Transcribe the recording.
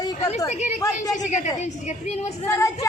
नुसते गेले की 300 घेतात, 300 घेतात. 3 वर्ष झालं. सरांची.